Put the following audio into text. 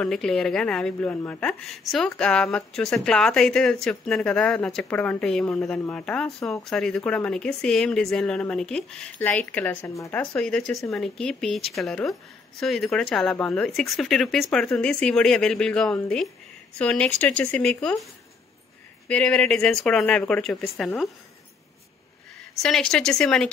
క్లియర్గా navy blue అనమాట. So మాకు చూసే క్లాత్ అయితే చెప్తున్నాను కదా, నచ్చకపోవడం అంటూ ఏమి ఉండదు అనమాట. సో ఒకసారి ఇది కూడా మనకి సేమ్ డిజైన్లోనే మనకి లైట్ కలర్స్ అనమాట. సో ఇది వచ్చేసి మనకి peach colour. So ఇది కూడా చాలా బాగుంది. 650 రూపీస్ పడుతుంది. సిఓడి అవైలబుల్గా ఉంది. సో నెక్స్ట్ వచ్చేసి మీకు వేరే వేరే డిజైన్స్ కూడా ఉన్నాయి, అవి కూడా చూపిస్తాను. సో నెక్స్ట్ వచ్చేసి మనకి